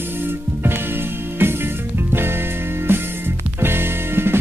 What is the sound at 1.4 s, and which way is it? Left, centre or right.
Music, right.